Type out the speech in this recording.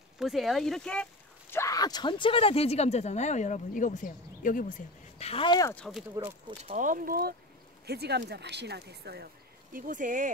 보세요. 이렇게 쫙 전체가 다 돼지감자잖아요. 여러분 이거 보세요. 여기 보세요. 다예요. 저기도 그렇고 전부 돼지감자 밭이나 됐어요. 이곳에.